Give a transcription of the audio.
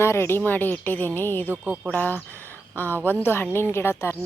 Ready ಮಾಡಿ ಇಟ್ಟಿದ್ದೀನಿ. ಇದಕ್ಕೂ ಕೂಡ ಒಂದು ಹಣ್ಣಿನ ಗಿಡ.